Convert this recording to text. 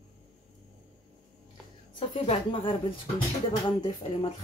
صافي بعد ما غربلت كلشي دابا غنضيف عليهم هاد.